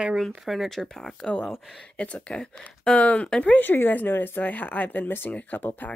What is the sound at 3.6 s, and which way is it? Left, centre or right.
Speech, left.